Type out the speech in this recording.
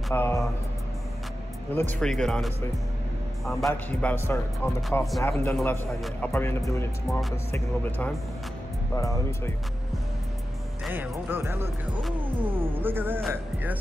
It looks pretty good, honestly. I'm actually about to start on the coffin. I haven't done the left side yet. I'll probably end up doing it tomorrow because it's taking a little bit of time. But let me show you. Damn, hold up, that look good. Ooh, look at that. Yes.